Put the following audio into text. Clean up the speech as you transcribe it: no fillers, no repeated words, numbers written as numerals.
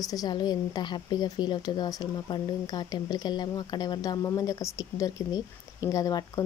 చూస్తే చాలు ఎంత హ్యాపీగా ఫీల్ అవుతుందో అసలు మా పండు. ఇంకా టెంపుల్కి వెళ్ళాము. అక్కడ ఎవరిదో అమ్మమ్మది ఒక స్టిక్ దొరికింది. ఇంకా అది పట్టుకొని.